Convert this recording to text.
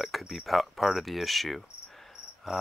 That could be part of the issue.